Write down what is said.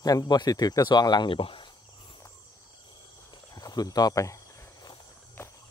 แม่นบ่สิถืกแต่สองหลังนี่บ่ ครับ ลุ้นต่อไป